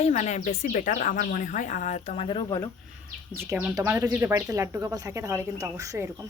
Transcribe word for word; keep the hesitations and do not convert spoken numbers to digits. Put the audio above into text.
মানে বেশি বেটার আমার মনে হয়। আর তোমাদেরও বলো যে কেমন, তোমাদেরও যদি বাড়িতে লাড্ডু গোপাল থাকে তাহলে কিন্তু অবশ্যই এরকম।